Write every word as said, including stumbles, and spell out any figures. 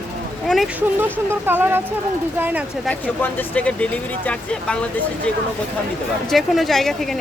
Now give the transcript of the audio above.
অনেক সুন্দর সুন্দর কালার আছে এবং ডিজাইন আছে, দেখেন। একশো পঞ্চাশ টাকা ডেলিভারি চার্জে বাংলাদেশের যে কোনো কোথাও নিতে পারবে। যে কোনো জায়গা থেকে।